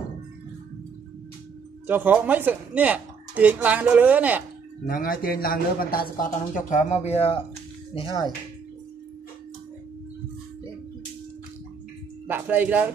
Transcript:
ចុះក្រោមមិននេះទាញឡើងលើលើនេះ ហ្នឹងហើយទាញឡើងលើប៉ុន្តែសកត់អានោះចុះក្រោមមកវានេះហើយ ដាក់ផ្លេកទៅ។